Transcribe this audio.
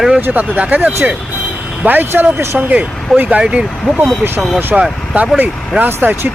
হয়েছে, তাতে দেখা যাচ্ছে বাইক চালকের সঙ্গে ওই গাড়িটির মুখোমুখি সংঘর্ষ হয়, তারপরেই রাস্তায়।